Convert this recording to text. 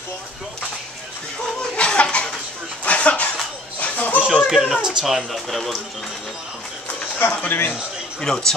Wish I was good enough to time that, but I wasn't. What do you mean? You know,